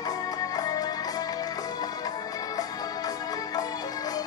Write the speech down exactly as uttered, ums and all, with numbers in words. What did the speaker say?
(no speech)